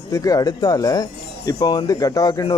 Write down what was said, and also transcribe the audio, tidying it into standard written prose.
இதுக்கு அடுத்தால இப்போ வந்து கட்டாக்குன்னு.